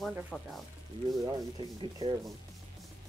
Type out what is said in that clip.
Wonderful job. You really are. You're taking good care of them.